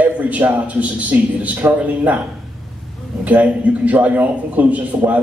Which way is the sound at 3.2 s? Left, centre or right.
Right.